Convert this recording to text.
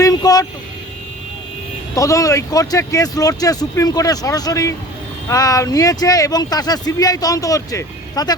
Supreme court তদন্ত করছে, case লড়ছে, সুপ্রিম কোর্টে সরাসরি নিয়েছে এবং তার সাথে সিবিআই তদন্ত করছে, তাতে।